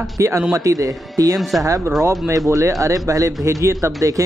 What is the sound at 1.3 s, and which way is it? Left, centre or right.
Speech, centre.